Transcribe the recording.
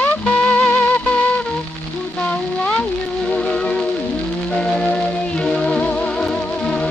心歌うはゆよ。